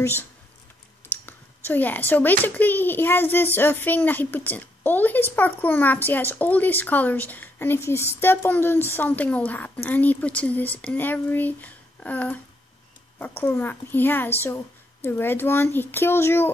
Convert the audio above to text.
So yeah, so basically he has this thing that he puts in all his parkour maps. He has all these colors, and if you step on them, something will happen. And he puts this in every parkour map he has. So the red one, he kills you.